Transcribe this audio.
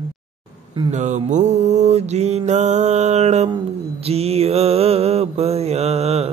નમો જીનાણમ જીઅભયાણમ.